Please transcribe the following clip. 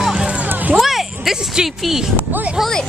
What? This is JP. Hold it, hold it.